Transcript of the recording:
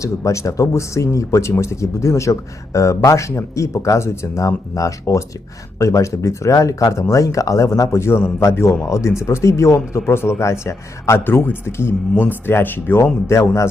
Тут бачите автобус синій, потім ось такий будиночок, башня, і показується нам наш острів. Ось бачите Blitz Royale, карта маленька, але вона поділена на два біома. Один — це простий біом, тобто просто локація, а другий — це такий монстрячий біом, де у нас